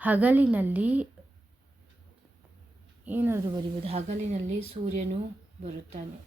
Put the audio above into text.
ಹಗಲಿನಲ್ಲಿ ಏನಾದರೂ ಬರಿಬೋದು. ಹಗಲಿನಲ್ಲಿ ಸೂರ್ಯನು ಬರುತ್ತಾನೆ.